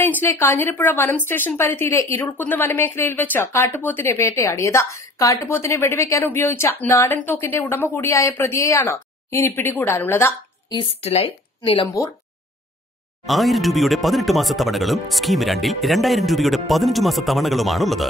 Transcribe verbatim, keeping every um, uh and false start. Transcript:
റേഞ്ചിലെ കാഞ്ഞിരപ്പുഴ വനം സ്റ്റേഷൻ പരിധിയിലെ ഇരുൾക്കുന്ന് വനമേഖലയിൽ വെച്ച് കാട്ടുപോത്തിനെ വേട്ടയാടിയത്. കാട്ടുപോത്തിനെ വെടിവെക്കാൻ ഉപയോഗിച്ച നാടൻ തോക്കിന്റെ ഉടമ കൂടിയായ പ്രതിയെയാണ് ഇനി പിടികൂടാനുള്ളത്. East live, Nilambur. ആയിരം രൂപയുടെ പതിനെട്ട് മാസ തവണകളും സ്കീം രണ്ടിൽ രണ്ടായിരം രൂപയുടെ പതിനഞ്ച് മാസ തവണകളുമാണുള്ളത്.